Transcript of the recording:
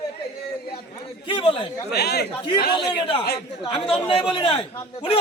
কি বলেন, কি বলেন এটা? আমি তো অন্যায় বলি নাই। উনি।